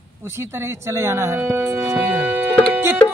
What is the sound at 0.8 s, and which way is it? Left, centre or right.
Music, right.